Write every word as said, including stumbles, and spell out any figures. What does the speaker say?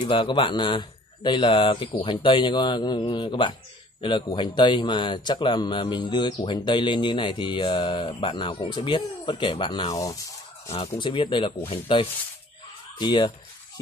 Và các bạn, đây là cái củ hành tây nha các bạn. Đây là củ hành tây mà chắc là mình đưa cái củ hành tây lên như thế này thì bạn nào cũng sẽ biết, bất kể bạn nào cũng sẽ biết đây là củ hành tây. Thì.